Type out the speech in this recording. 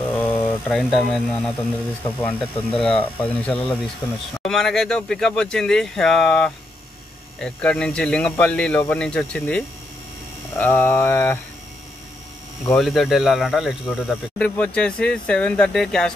Train time అయిందన్న తొందరగా తీసుకపో అంటే తొందరగా 10 నిమిషాలలో తీసుకొని వచ్చిన. మనకైతే పికప్ వచ్చింది. ఎక్కడి నుంచి? లింగంపల్లి లోపల నుంచి వచ్చింది. Gowlidoddi వెళ్ళాలంట. Let's go to the pick. Trip వచ్చేసి 7:30 క్యాష్.